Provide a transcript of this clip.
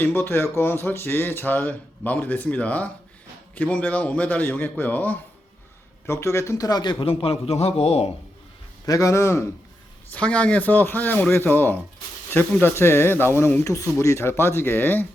인버터 에어컨 설치 잘 마무리됐습니다. 기본 배관 5m를 이용했고요. 벽 쪽에 튼튼하게 고정판을 고정하고 배관은 상향에서 하향으로 해서 제품 자체에 나오는 응축수 물이 잘 빠지게.